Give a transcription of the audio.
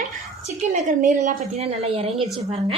Chicken இருக்கிற நீரெல்லாம் பார்த்தீங்கன்னா நல்லா இறங்கிடுச்சு பாருங்கள்.